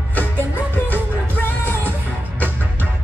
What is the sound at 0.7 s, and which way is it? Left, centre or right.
Music, left.